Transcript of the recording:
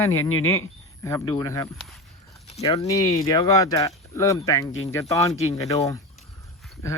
ท่านเห็นอยู่นี้นะครับดูนะครับ เดี๋ยวนี่เดี๋ยวก็จะเริ่มแต่งกิ่งจะต้อนกิ่งกระโดง นะฮะ